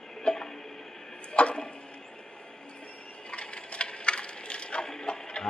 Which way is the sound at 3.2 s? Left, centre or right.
Left.